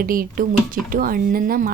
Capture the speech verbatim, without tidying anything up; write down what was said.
ಇಟ್ಟು ಮುಚ್ಚಿಟ್ಟು ಹಣ್ಣನ್ನು.